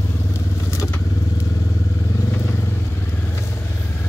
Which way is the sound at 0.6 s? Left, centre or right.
Left.